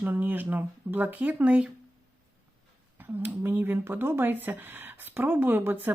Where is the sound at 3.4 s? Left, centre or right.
Right.